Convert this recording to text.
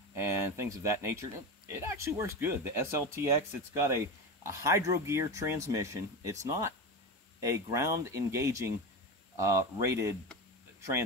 And things of that nature. It actually works good. The SLTX, it's got a hydro gear transmission. It's not a ground engaging rated transmission.